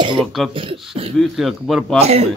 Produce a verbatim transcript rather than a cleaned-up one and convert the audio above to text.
وقت صدیق اکبر پاک نے۔